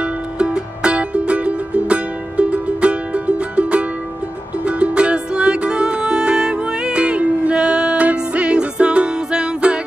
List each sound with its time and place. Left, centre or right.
0.0 s music: centre